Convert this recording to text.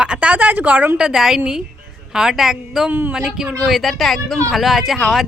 তাও তো আজ গরমটা দেয়নি, হাওয়াটা একদম মানে কি বলবো, ওয়েদারটা একদম ভালো আছে, হাওয়া।